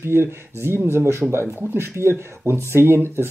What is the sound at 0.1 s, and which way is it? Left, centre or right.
Speech, right.